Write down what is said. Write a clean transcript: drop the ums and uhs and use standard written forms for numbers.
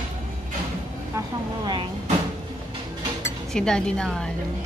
Lasang goreng. Si Daddy na nga lang.